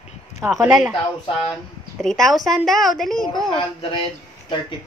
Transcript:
Ako na lang. 3,000 3,000 daw. Dali, go. 430.